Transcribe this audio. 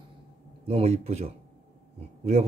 너무 이쁘죠? 우리가.